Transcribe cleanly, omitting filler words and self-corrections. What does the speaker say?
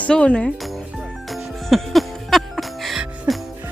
Soon, eh.